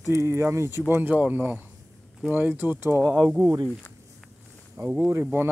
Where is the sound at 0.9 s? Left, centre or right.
Right.